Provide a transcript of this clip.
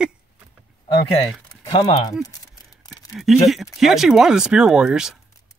Okay, come on. He actually wanted the Spear Warriors.